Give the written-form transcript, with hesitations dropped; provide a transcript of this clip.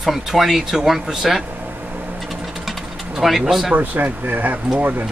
From 20 to 1%? 20%? 1% they have more than.